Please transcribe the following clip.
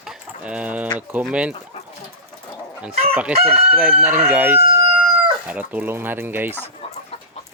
comment, and paki-subscribe na rin guys. Para tulong na rin guys.